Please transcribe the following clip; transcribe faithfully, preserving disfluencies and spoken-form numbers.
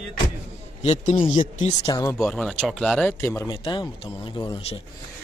Yetti ming yetti yuz kami bor. Mana choklari, temir metan, bu tomondan ko'rinishi.